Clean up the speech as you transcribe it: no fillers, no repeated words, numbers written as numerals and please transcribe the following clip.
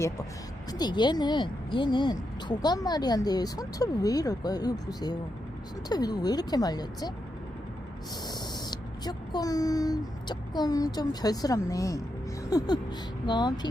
예뻐. 근데 얘는 도가마리아인데 손톱이 왜 이럴까요? 이거 보세요. 손톱이 왜 이렇게 말렸지? 조금 좀 별스럽네. 이건.